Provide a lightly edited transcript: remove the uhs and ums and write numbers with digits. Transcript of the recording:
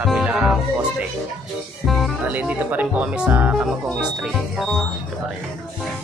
Kabilang poste. Bali, dito pa rin po kami sa Kamagong Street. Yan, dito pa rin.